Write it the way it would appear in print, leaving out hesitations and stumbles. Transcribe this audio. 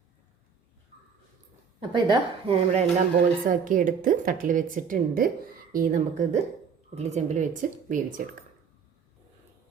അപ്പോൾ ഇതാ ഞാനിവിടെ എല്ലാം ബോൾസാക്കി എടുത്ത് തട്ടിൽ വെച്ചിട്ടുണ്ട്. ഈ നമുക്കിത് ഇഡ്ഡലി ചെമ്പിൽ വെച്ച് വേവിച്ചെടുക്കാം.